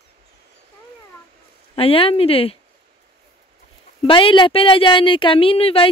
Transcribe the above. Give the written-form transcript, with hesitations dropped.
Allá, mire. Vaya y la espera ya en el camino y va y